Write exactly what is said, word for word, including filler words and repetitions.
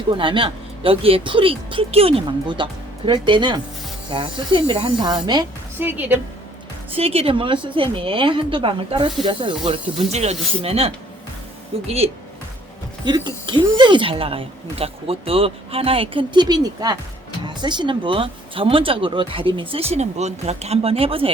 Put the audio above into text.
나면 여기에 풀이 풀 기운이 막 묻어. 그럴 때는 자, 수세미를 한 다음에 실기름 실기름을 수세미에 한두 방울 떨어뜨려서 요거 이렇게 문질러 주시면은 여기 이렇게 굉장히 잘 나가요. 그러니까 그것도 하나의 큰 팁이니까 자, 쓰시는 분, 전문적으로 다리미 쓰시는 분 그렇게 한번 해보세요.